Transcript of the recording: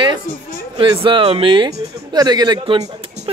Mezanmi, gade gen nèg konn.